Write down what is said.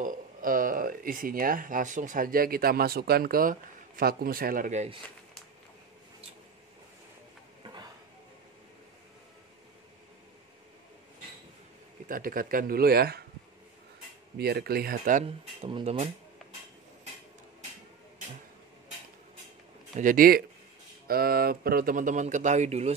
isinya, langsung saja kita masukkan ke vacuum sealer guys. Kita dekatkan dulu ya, biar kelihatan teman-teman. Nah, jadi perlu teman-teman ketahui dulu.